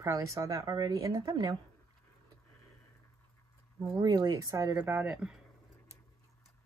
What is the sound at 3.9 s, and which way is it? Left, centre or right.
A woman's voice, centre.